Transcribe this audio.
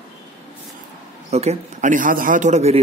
Okay, आणि हा थोडा व्हेरी.